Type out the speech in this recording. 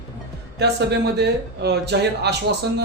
त्या सभेमध्ये जाहीर आश्वासन.